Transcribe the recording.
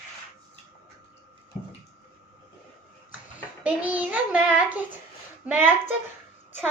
Beni yine merakta.